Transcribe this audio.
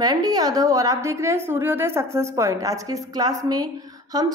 मैं एमडी यादव और आप देख रहे हैं सूर्योदय सक्सेस पॉइंट। आज की इस क्लास में हम